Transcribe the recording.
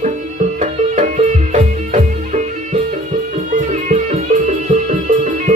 (no speech)